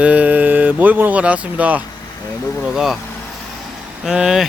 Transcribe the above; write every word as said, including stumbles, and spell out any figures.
에, 모의번호가 나왔습니다. 에, 모의번호가 에,